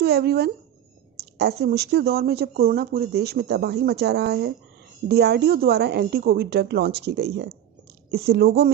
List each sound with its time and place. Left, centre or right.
0.0 s a woman's voice: right